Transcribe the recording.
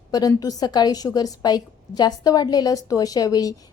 परंतु सकाळी sugar spike जास्त वाढलेला असतो, अशा वेळी.